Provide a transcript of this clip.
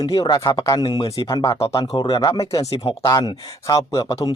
ที่ราคาประกัน 14,000 บาทต่อตันครัวเรือนละไม่เกิน 16 ตัน ข้าวเปลือกปทุม